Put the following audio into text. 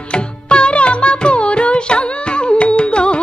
పరమపురుషం.